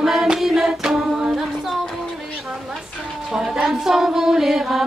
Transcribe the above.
Mamie m'attend. Trois dames s'en vont les ramassant. Trois dames s'en vont les ramassant.